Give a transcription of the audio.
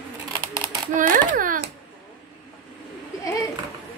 もうやだ。え。